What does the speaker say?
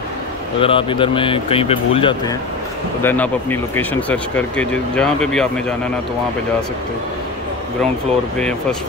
अगर आप इधर में कहीं पे भूल जाते हैं तो then आप अपनी लोकेशन सर्च करके जहाँ पे भी आपने जाना ना तो वहाँ पे जा सकते हो, ग्राउंड फ्लोर पे या फर्स्ट।